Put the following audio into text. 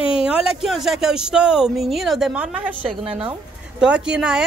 Olha aqui onde é que eu estou. Menina, eu demoro, mas eu chego, né não? Tô aqui na